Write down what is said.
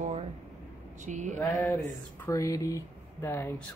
That is pretty dang.